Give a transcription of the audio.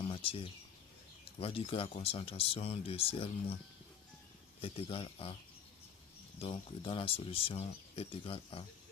Matière. On va dire que la concentration de Cl- est égale à, donc dans la solution est égale à.